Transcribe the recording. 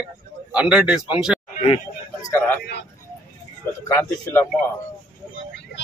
100 days function. ನಮಸ್ಕಾರ. ಇವತ್ತು ಕ್ರಾಂತಿ ಫಿಲಮ್ಮು.